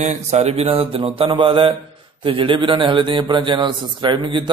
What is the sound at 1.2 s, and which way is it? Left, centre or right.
A man's voice, right.